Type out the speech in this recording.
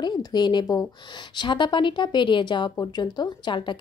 ধুয়ে নেব। সাদা পানিটা বেরিয়ে যাওয়া পর্যন্ত চালটাকে।